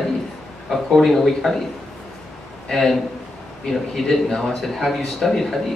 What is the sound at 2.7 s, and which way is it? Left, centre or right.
A man's voice, centre.